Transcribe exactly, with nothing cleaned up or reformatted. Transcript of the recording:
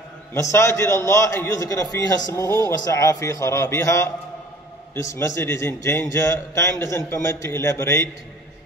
Masajid Allah and yuzkara fiha ismuhu wa sa'a fi kharabiha. This Masjid is in danger. Time doesn't permit to elaborate.